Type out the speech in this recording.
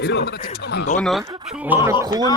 너는? 너는 고은.